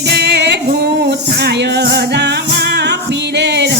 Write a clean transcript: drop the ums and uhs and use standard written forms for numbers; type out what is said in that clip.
ભેગું થાય રામા પીરે.